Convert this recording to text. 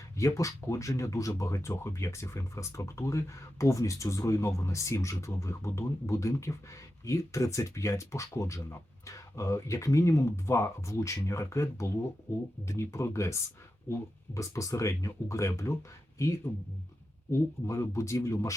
Є пошкодження дуже багатьох об'єктів інфраструктури, повністю зруйновано 7 житлових будинків і 35 пошкоджено. Як мінімум два влучення ракет було у Дніпрогес, безпосередньо у греблю і у будівлю.